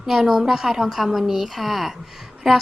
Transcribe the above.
แนวโน้มราคาทองคำวันนี้ค่ะ รา